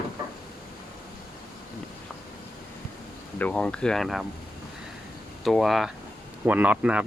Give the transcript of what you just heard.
ดูห้องเครื่องนะครับ ตัว หัวน็อตนะครับ